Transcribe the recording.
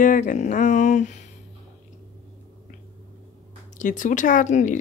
Genau. Die Zutaten, die